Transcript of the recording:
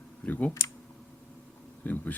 그리고 지금 보시면.